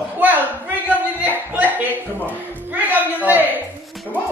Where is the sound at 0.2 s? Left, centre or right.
Right.